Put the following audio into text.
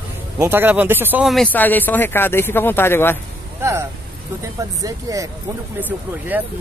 Vamos tá gravando. Deixa só uma mensagem aí, só um recado aí, fica à vontade agora. Cara, o que eu tenho pra dizer que é, quando eu comecei o projeto,